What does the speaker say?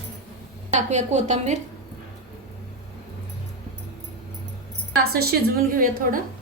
टाकूया कोथिंबीर. असं शिजवून घेऊया थोडं.